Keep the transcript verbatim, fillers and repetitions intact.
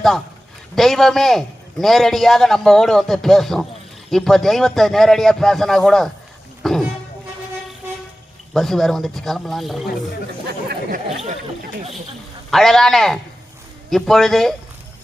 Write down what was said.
தான் தெய்வமே நேரடியாக நம்மோடு வந்து பேசும். இப்போ தெய்வத்தை நேரடியாக பேசினா கூட பஸ் வேற வந்துச்சு, கிளம்பலான்ற. அழகான இப்பொழுது.